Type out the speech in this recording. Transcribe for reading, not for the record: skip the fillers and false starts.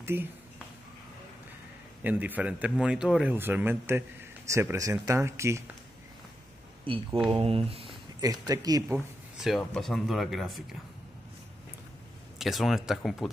En diferentes monitores, usualmente se presentan aquí y con este equipo se van pasando la gráfica, que son estas computadoras.